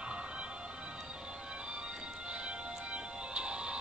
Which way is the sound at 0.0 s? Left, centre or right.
Right.